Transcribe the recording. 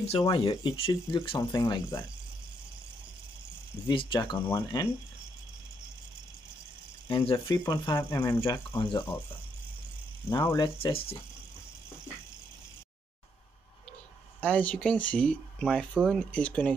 The wire, it should look something like that. This jack on one end and the 3.5 mm jack on the other. Now let's test it. As you can see, my phone is connected.